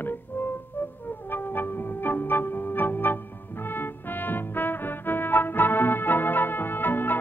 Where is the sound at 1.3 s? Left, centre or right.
Left.